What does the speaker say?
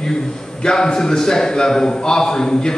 You've gotten to the second level of offering and giving.